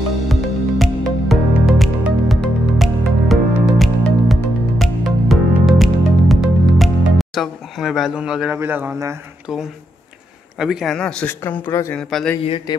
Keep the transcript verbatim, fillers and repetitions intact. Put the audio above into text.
सब हमें बैलून वगैरह भी लगाना है। तो अभी क्या है ना, सिस्टम पूरा चेंज, पहले ये टेप।